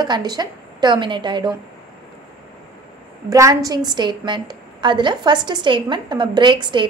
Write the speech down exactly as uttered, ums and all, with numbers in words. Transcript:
Condition terminate ஆகிடும். Branching statement, அதில் first statement நம்ம பிரேக் ஸ்டேட்.